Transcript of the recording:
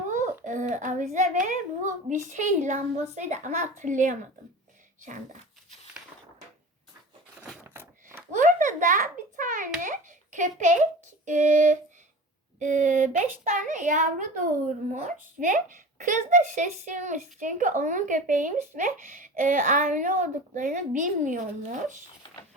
Bu avize ve bu bir şey lambasıydı ama hatırlayamadım şu anda. Burada da bir tane köpek 5 tane yavru doğurmuş ve kız da şaşırmış çünkü onun köpeğiymiş ve hamile olduklarını bilmiyormuş.